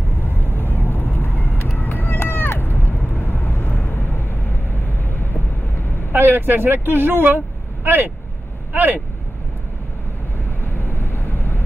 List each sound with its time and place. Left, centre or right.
0.2 s vehicle: left
6.1 s speech: right
10.6 s vehicle: left